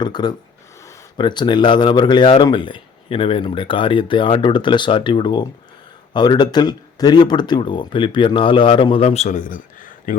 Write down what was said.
இருக்கிறது. பிரச்சனை இல்லாத நபர்கள் யாரும் இல்லை. எனவே நம்முடைய காரியத்தை ஆண்டவரிடத்தில் சாற்றி விடுவோம், அவரிடத்தில் தெரியப்படுத்தி விடுவோம். பிலிப்பியர் 4:6 தான் சொல்கிறது. நீங்கள்.